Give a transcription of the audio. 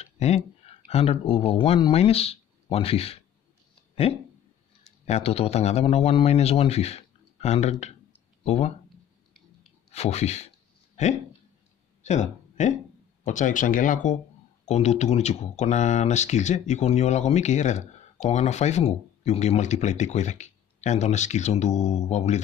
E? 100 over 1 minus 1/5. E? E a tautauvata ga, cava na 1 minus 1/5? 100 over 4/5. E? Se cava? E? Oti sa iko sa qai lako, ko dau tukuna tiko, ko na skills, e? Iko ni o lako mai ke, raica. Ko ga na 5 qo, iko qai multiply taki koya i cake. E dua na skills au dau vakavulica.